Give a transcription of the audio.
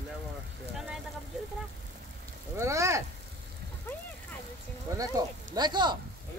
نکو نکو.